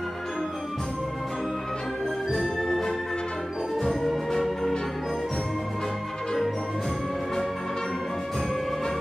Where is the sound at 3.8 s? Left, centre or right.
Centre.